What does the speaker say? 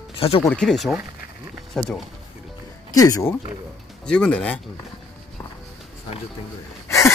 社長、これ綺麗でしょ？社長。綺麗でしょ？十分だよね。 30点ぐらい。